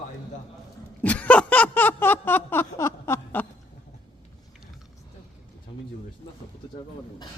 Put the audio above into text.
아닙니다. 장민지 오늘 신났어. 코트 짧아가지고.